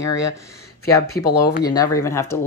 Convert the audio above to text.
Area. If you have people over, you never even have to